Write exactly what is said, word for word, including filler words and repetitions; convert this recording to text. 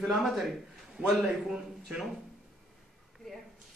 Inflammatory ولا يكون شنو؟